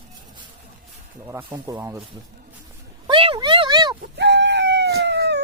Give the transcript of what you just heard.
আবার আক্রমণ করবো আমাদের উপরে।